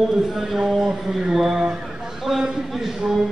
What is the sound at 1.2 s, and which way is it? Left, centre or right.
A man's voice, centre.